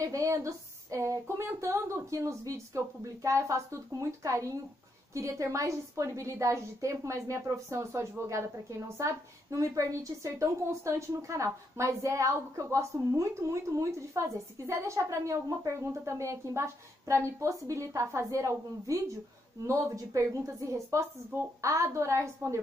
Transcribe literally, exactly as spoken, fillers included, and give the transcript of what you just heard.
Inscrevendo, é, comentando aqui nos vídeos que eu publicar. Eu faço tudo com muito carinho. Queria ter mais disponibilidade de tempo, mas minha profissão, eu sou advogada, para quem não sabe, não me permite ser tão constante no canal. Mas é algo que eu gosto muito, muito, muito de fazer. Se quiser deixar para mim alguma pergunta também aqui embaixo, para me possibilitar fazer algum vídeo novo de perguntas e respostas, vou adorar responder.